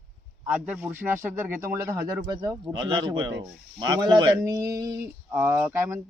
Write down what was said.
आज जर बुरशीनाशक जर घेतो म्हटलं तर 1000 रुपयाचं बुरशीनाशक 1000 रुपये होते. हो. महाग तुम्हाला खूप आहे. त्यांनी काय.